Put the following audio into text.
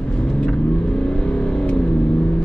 (no speech)